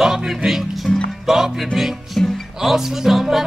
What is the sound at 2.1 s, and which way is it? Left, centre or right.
Music, centre.